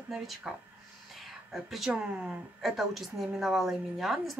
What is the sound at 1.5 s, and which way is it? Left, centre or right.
A woman's voice, centre.